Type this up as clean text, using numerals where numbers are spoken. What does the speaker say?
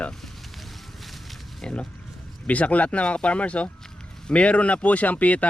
Ayan, oh. Bisaklat na mga farmers, oh. Meron na po siyang pita.